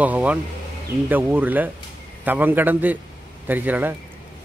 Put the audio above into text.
பகவான் இந்த ஊரில் தவங்கடந்து தரிசனால.